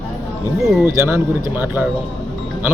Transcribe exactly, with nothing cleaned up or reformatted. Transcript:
నువ్వు జనాన్ని గురించి మాట్లాడడం.